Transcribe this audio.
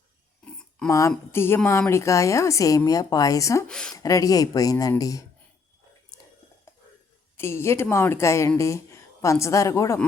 తీయ మామిడికాయ సేమియా పాయసం రెడీ అయిపోయిందండి. తీయటి మామిడికాయ అండి. పంచదార కూడా.